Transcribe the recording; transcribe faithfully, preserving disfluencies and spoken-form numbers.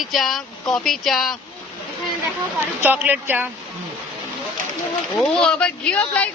চা, কফি চা, চকলেট চা। ও আবার ঘিও ফ্লাই।